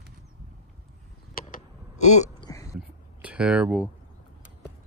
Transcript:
Ooh. Terrible.